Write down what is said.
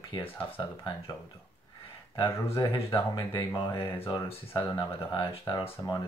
PS 752. در روز 18 دی ماه 1398 در آسمان.